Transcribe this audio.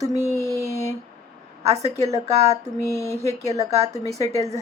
तुम्ही असं केलं का, तुम्ही हे केलं का, तुम्ही सेटल झाले.